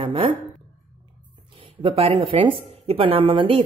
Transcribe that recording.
இப்போ பாருங்க ஃப்ரெண்ட்ஸ், இப்போ நம்ம வந்து